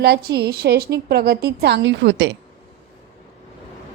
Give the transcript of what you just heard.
मुलाची शैक्षणिक प्रगती चांगली होते.